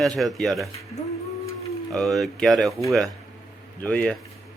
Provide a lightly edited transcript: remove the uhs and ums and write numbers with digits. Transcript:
છે અત્યારે. હવે ક્યારે હુવે જોઈએ.